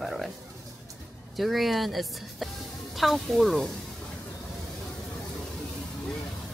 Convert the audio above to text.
By the way. Durian is tanghulu.